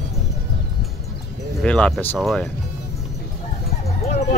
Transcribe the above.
Vê lá, pessoal, olha.